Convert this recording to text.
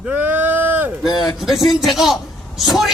네. 네, 그 대신 제가 소리.